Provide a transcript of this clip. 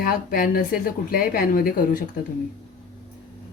हा पॅन नसेल तर कुठल्याही पॅनमध्ये करू शकता तुम्ही.